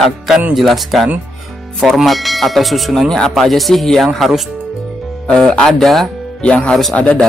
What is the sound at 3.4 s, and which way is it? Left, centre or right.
Speech, centre.